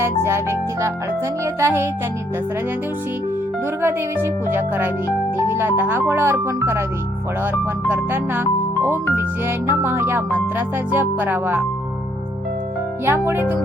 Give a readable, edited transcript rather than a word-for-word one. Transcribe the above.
ज्या व्यक्तीला अडचण येत आहे त्यांनी दसऱ्याच्या दिवशी दुर्गा देवीची पूजा करावी. देवीला 10 फळं अर्पण करावी. फळं अर्पण करताना ओम विजयाय नमः या मंत्राचा जप करावा. यामुळे.